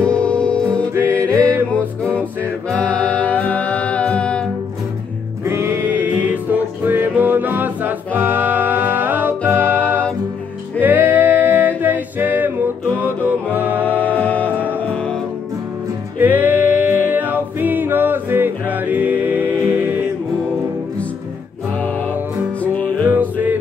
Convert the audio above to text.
Poderemos conservar. Cristo pelo nossas faltas e deixemos todo o mal. E ao fim nós entraremos na coroa.